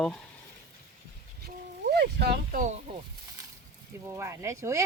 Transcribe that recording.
อุ้ย สองโต โห สิบ่หวานได้ชุย